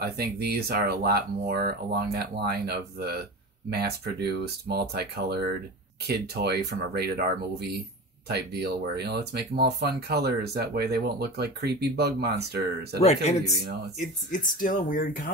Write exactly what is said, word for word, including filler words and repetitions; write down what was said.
I think these are a lot more along that line of the mass-produced, multicolored kid toy from a rated R movie type deal where, you know, let's make them all fun colors. That way they won't look like creepy bug monsters. Right, and it's, you, you know, it's, it's, it's still a weird